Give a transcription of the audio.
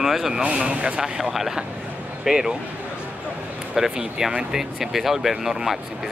Uno de esos, ¿no? Uno nunca sabe, ojalá. Pero definitivamente se empieza a volver normal, se empieza